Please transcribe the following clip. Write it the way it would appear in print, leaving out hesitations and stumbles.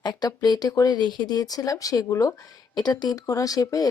একটা প্লেটে করে রেখে দিয়েছিলাম সেগুলো। এটা তিন কোনা শেপে।